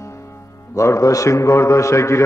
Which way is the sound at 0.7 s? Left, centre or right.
Left.